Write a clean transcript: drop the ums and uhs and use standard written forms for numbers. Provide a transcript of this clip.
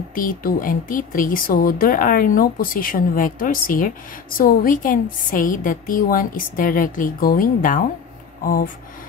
T2 and T3. So there are no position vectors here. So we can say that T1 is directly going down of